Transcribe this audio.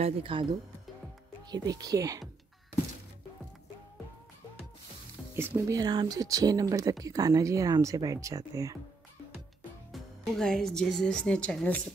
दिखा दूँ, ये देखिए, इसमें भी आराम से 6 नंबर तक के कान्हा जी आराम से बैठ जाते हैं। तो गाइस, जिस जिसने चैनल।